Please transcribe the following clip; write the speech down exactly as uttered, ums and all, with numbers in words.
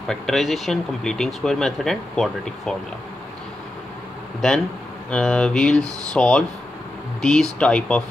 Factorization, completing square method and quadratic formula. Then uh, we will solve these type of